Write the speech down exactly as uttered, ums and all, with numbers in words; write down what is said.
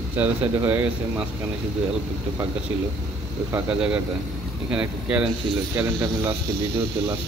চারো সাইডে হয়ে গেছে, মাঝখানে শুধু অল্প একটু ফাঁকা ছিল, ওই ফাঁকা জায়গাটা এখানে একটা ক্যারেন ছিল। ক্যারেনটা আমি লাস্টে ভিডিওতে লাস্ট।